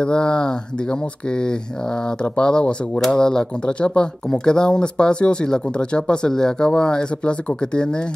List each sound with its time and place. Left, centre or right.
0.0 s speech: centre